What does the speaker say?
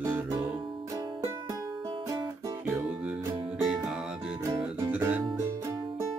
Ró. Hljóður í hafi röðull rennur.